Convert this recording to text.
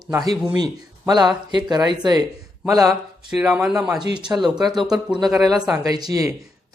नाही भूमी, मला हे करायचं आहे. मला श्रीरामांना माझी इच्छा लवकरात लवकर पूर्ण करायला सांगायची आहे.